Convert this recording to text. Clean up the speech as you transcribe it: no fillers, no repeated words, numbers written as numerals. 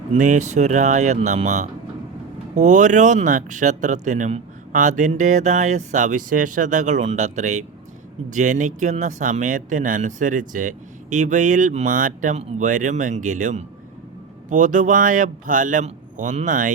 വിഘ്നേശ്വരായ നമ. ഓരോ നക്ഷത്രത്തിനും അതിന്റേതായ സവിശേഷതകളുണ്ടത്രേ. ജനിക്കുന്ന സമയത്തിനനുസരിച്ച് ഇവയിൽ മാറ്റം വരുമെങ്കിലും പൊതുവായ ഫലം ഒന്നായിരിക്കും.